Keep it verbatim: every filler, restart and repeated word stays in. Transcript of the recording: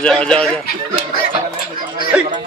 आजा आजा।